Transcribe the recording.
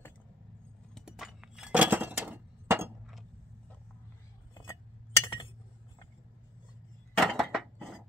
(no speech)